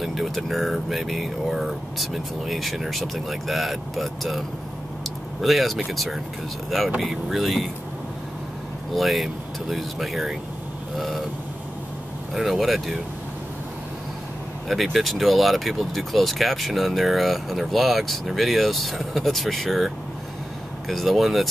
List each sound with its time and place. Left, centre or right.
0.0 s speech: centre
5.0 s a sound: centre
5.9 s speech: centre
8.9 s speech: centre
12.4 s speech: centre
14.7 s speech: centre
20.9 s speech: centre